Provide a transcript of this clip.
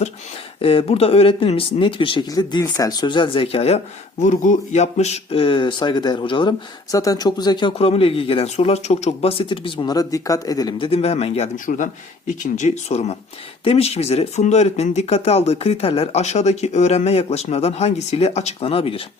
Burada öğretmenimiz net bir şekilde dilsel, sözel zekaya vurgu yapmış saygıdeğer hocalarım. Zaten çoklu zeka kuramı ile ilgili gelen sorular çok çok basittir. Biz bunlara dikkat edelim dedim ve hemen geldim şuradan ikinci soruma. Demiş ki bizlere Funda öğretmenin dikkate aldığı kriterler aşağıdaki öğrenme yaklaşımlardan hangisiyle açıklanabilir?